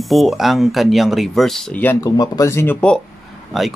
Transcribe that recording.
Po ang kanyang reverse. Ayan, kung mapapansin nyo po,